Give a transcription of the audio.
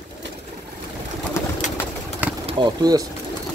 O, tu jest.